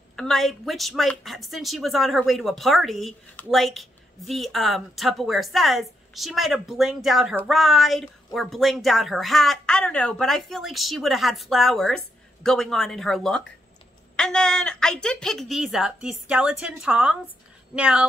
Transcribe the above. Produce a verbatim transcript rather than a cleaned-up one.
My witch might have, since she was on her way to a party, like the um, Tupperware says, she might have blinged out her ride or blinged out her hat. I don't know, but I feel like she would have had flowers going on in her look. And then I did pick these up, these skeleton tongs. Now,